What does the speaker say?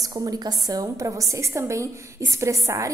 Comunicação, para vocês também expressarem.